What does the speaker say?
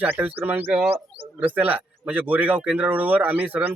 28 क्रमांक रस्त्याला म्हणजे गोरेगाव केंद्र रोडवर आम्ही सरण.